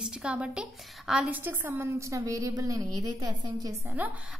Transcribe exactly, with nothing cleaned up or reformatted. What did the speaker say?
List కాబట్టి ఆ లిస్ట్కి సంబంధించిన వేరియబుల్ నేను ఏదైతే అసైన్ చేశానో.